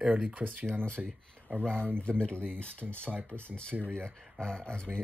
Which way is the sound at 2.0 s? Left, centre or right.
Left.